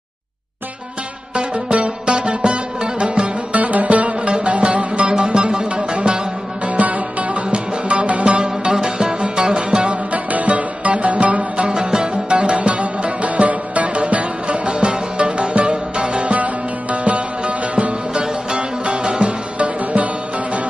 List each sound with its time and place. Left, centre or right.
1.3 s music: right
3.5 s music: right
6.7 s music: right
8.3 s music: right
9.5 s music: right
10.1 s music: right
11.6 s music: right
18.1 s music: right
19.6 s music: right